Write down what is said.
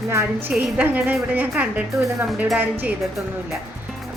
ആരും ചെയ്തങ്ങനെ ഇവിടെ ഞാൻ കണ്ടിട്ടുമില്ല, നമ്മുടെ ഇവിടെ ആരും ചെയ്തിട്ടൊന്നുമില്ല.